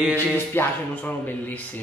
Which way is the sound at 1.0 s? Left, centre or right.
Left.